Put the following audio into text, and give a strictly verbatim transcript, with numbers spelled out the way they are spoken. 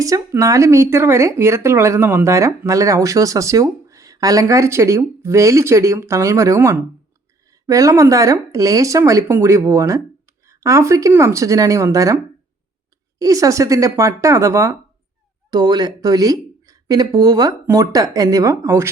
ഏകദേശം നാല് മീറ്റർ വരെ ഉയരത്തിൽ വളരുന്ന മന്ദാരം നല്ലൊരു ഔഷധ സസ്യവും അലങ്കാര ചെടിയും വേലിച്ചെടിയും തണൽമരവുമാണ്. വെള്ളമന്ദാരം ലേശം വലിപ്പം കൂടിയ പൂവാണ്. ആഫ്രിക്കൻ വംശജനാണ് ഈ മന്ദാരം. ഈ സസ്യത്തിന്റെ പട്ട അഥവാ തോല്, തൊലി, പിന്നെ പൂവ്, മൊട്ട് എന്നിവ ഔഷധ.